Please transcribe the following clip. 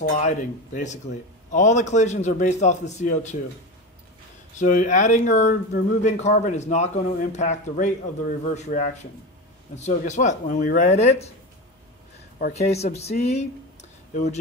Colliding, basically. All the collisions are based off the CO2. So adding or removing carbon is not going to impact the rate of the reverse reaction. And so guess what? When we write it, our K sub C, it would